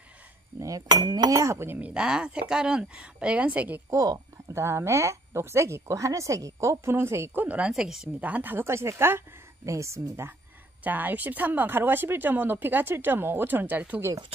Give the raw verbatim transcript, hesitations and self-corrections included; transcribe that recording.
네, 국내 화분입니다. 색깔은 빨간색 있고, 그 다음에 녹색 있고, 하늘색 있고, 분홍색 있고, 노란색 있습니다. 한 다섯 가지 색깔 네, 있습니다. 자, 육십삼 번 가로가 십일 점 오, 높이가 칠 점 오, 오천 원짜리 두 개.